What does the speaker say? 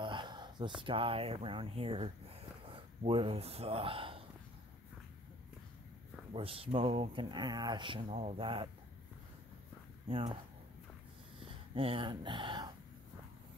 The sky around here with smoke and ash and all that, you know, and.